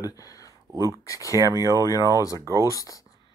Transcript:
Luke cameo, you know, as a ghost.